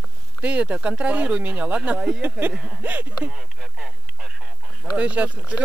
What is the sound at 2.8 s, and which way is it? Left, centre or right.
Speech, right.